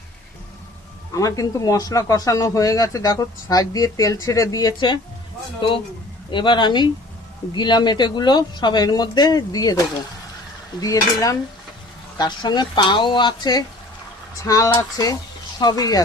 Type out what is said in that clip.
আমার কিন্তু মশলা কষানো হয়ে গেছে, দেখো সাইড দিয়ে তেল ছেড়ে দিয়েছে। তো এবার আমি গিলা মেটেগুলো সব এর মধ্যে দিয়ে দেবো। দিয়ে দিলাম, তার সঙ্গে পাও আছে, ছাল আছে, সবই আছে।